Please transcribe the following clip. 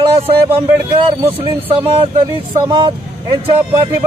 बाळासाहेब आंबेडकर मुस्लिम समाज, दलित समाज यांच्या पाठीमागे.